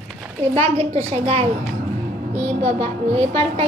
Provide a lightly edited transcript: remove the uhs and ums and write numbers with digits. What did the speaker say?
Diba ganito siya guys? Ibaba niyo. Ipantay.